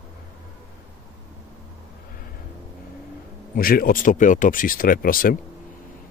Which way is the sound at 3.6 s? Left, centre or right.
Left.